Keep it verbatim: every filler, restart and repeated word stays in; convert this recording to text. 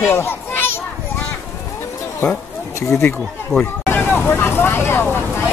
¿Ah? Chiquitico, voy.